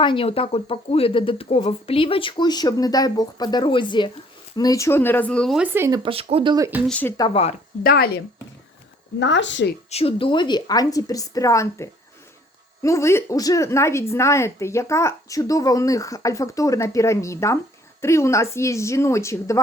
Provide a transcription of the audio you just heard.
Отак от пакує додатково в плівочку, щоб, не дай Бог, по дорозі нічого не розлилося і не пошкодило інший товар. Далі. Наші чудові антиперспіранти. Ну, ви вже навіть знаєте, яка чудова у них ольфакторна піраміда. Три у нас є жіночих, два.